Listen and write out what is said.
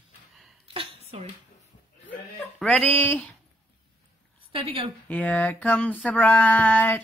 Sorry. Ready? Steady go. Here comes the bride.